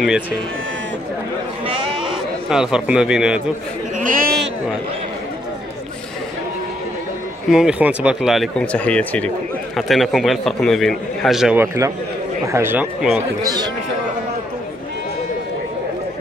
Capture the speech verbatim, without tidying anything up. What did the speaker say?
مئتين. ها الفرق ما بين هذوك. المهم اخوان تبارك الله عليكم، تحياتي لكم. عطيناكم غير الفرق ما بين حاجة واكله وحاجه ما واكلاش.